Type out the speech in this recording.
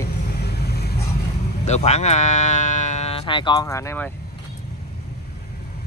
Được khoảng 2 con hả anh em ơi.